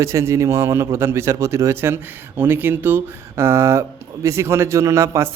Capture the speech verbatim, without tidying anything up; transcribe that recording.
রয়েছেন, যিনি মহামান্য প্রধান বিচারপতি রয়েছেন, উনি কিন্তু বেশিক্ষণের জন্য না, পাঁচ।